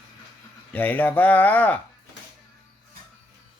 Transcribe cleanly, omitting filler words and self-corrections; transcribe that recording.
야, 일로 와봐.